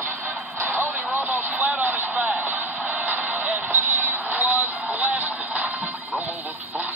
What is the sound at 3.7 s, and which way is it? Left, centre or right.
Music, right.